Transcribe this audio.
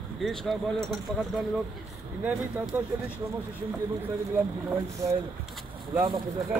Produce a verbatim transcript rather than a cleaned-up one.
איש חרבו עליכם פחד בלילות. הנה מיתתו של איש שלמה שישים גיבור ישראל ולם גיבורי ישראל. כולם אחוזיכם.